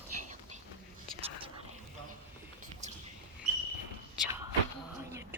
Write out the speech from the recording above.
자,